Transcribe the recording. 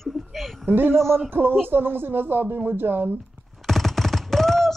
Hindi naman close. Anong sinasabi mo dyan?